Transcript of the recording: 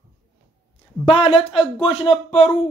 ባለጠጎች ነበሩ።